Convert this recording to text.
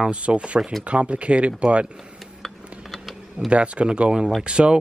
Sounds so freaking complicated, but that's gonna go in like so.